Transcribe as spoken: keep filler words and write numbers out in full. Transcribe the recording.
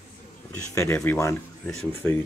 I've just fed everyone. There's some food.